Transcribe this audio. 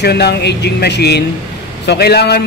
Ng aging machine. So kailangan